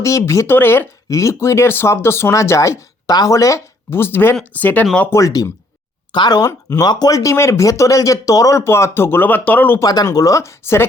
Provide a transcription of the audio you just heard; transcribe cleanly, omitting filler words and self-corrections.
যদি ভিতরের লিকুইডের শব্দ শোনা যায় তাহলে বুঝবেন সেটা নকল ডিম। কারণ নকল ডিমের ভেতরের যে তরল পদার্থগুলো বা তরল উপাদানগুলো সেটা।